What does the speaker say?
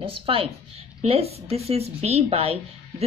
5 plus this is b by this.